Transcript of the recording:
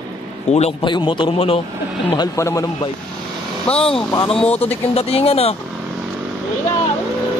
Kulang pa yung motor mo, no? Mahal pa naman ang bike. Mang, parang motodik yung datingan ah.